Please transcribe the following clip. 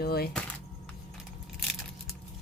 เลย